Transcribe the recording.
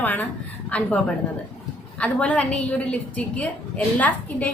അനുഭവപ്പെടുന്നത്. അതുപോലെ തന്നെ ഈ ഒരു ലിപ്സ്റ്റിക്ക് എല്ലാ സ്കിൻ.